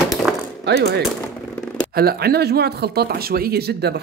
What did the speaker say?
أيوه هيك. هلا عندنا مجموعة خلطات عشوائية جدا رح.